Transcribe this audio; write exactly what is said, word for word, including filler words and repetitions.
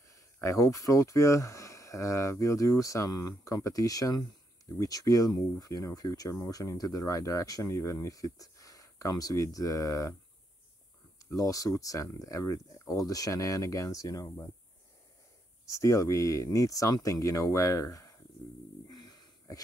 I hope Floatville uh, will do some competition which will move, you know, Future Motion into the right direction, even if it comes with uh, lawsuits and every all the shenanigans, you know. But still, we need something, you know, where